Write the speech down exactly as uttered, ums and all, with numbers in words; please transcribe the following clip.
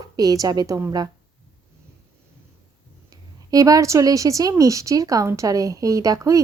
পেয়ে যাবে তোমরা। এবার চলে এসেছি মিষ্টির কাউন্টারে। এই দেখো।